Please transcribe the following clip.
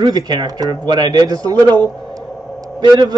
Drew the character of what I did. Just a little bit of